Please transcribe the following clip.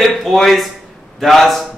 Depois das